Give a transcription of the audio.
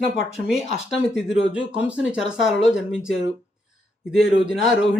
కృష్ణపక్షమి అష్టమి తిథి రోజు కంసుని చెరసాలలో జన్మించారు. ఇదే రోజున రోహిణి.